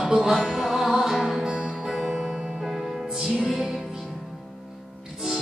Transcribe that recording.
Облака, деревья.